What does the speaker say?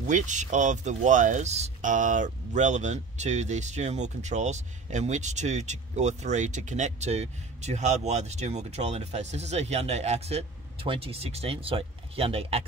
Which of the wires are relevant to the steering wheel controls and which two or three to connect to hardwire the steering wheel control interface. This is a Hyundai Accent 2016, sorry, Hyundai.